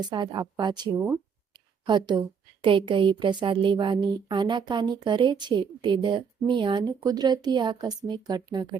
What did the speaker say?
પ્રસાદ આપવા જેવો હતો. કૈકેયી પ્રસાદ લેવાની આનાકાની કરે છે તે દરમિયાન કુદરતી આકસ્મિક ઘટના.